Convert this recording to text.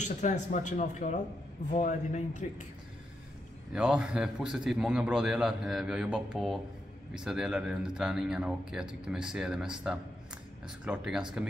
Första träningsmatchen avklarad. Vad är dina intryck? Ja, positivt. Många bra delar. Vi har jobbat på vissa delar under träningarna och jag tyckte mig se det mesta. Såklart det är ganska mycket.